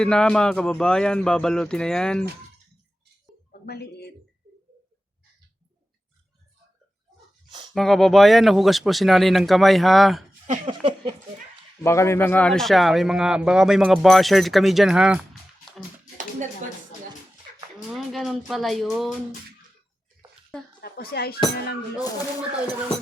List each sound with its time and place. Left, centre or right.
0.0 s speech: centre
3.7 s speech: left
7.7 s speech: centre
10.4 s speech: right
11.8 s speech: centre
17.7 s speech: centre
20.8 s speech: left